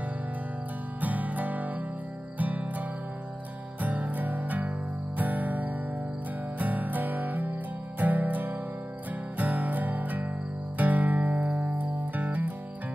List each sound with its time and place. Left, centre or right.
1.0 s music: right
3.8 s music: right